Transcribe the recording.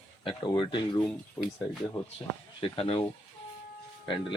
একটা waiting room ওই সাইডে হচ্ছে, সেখানেও প্যান্ডেল।